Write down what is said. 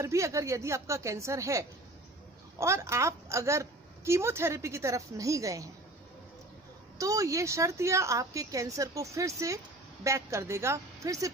भी अगर यदि आपका कैंसर है और आप अगर कीमोथेरेपी की तरफ नहीं गए हैं तो ये शर्तिया आपके कैंसर को फिर से बैक कर देगा, फिर से।